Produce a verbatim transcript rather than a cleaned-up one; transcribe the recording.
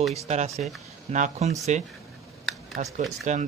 इस तरह से नाखून से इसको इसके अंदर।